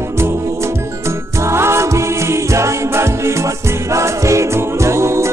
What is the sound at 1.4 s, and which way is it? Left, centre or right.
Music, right.